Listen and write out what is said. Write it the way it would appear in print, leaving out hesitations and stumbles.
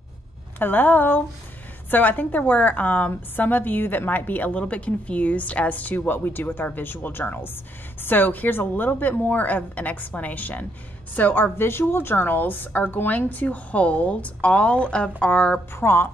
Hello. So I think there were some of you that might be a little bit confused as to what we do with our visual journals. So here's a little bit more of an explanation. So our visual journals are going to hold all of our prompts.